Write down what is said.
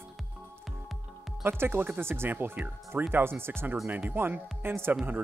Let's take a look at this example here, 3,691 and 700.